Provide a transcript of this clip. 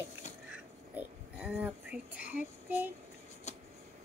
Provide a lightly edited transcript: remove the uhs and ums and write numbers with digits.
Wait, protecting.